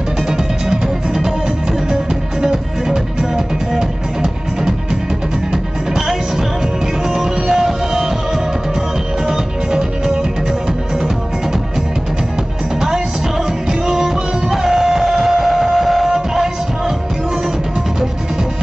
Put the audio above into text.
To hold somebody to love me close and love me. I strung you along, along, along, along. I strung you along, I strung you.